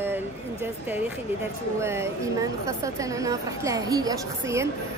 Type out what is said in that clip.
الإنجاز التاريخي اللي دارته ايمان، وخاصة أنا فرحت لها هي شخصيا.